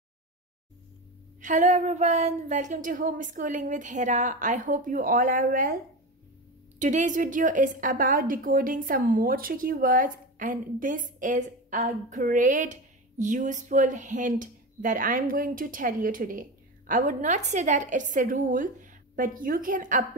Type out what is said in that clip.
Hello everyone, welcome to Homeschooling with Hirra. I hope you all are well. Today's video is about decoding some more tricky words, and this is a great useful hint that I'm going to tell you today. I would not say that it's a rule, but you can apply.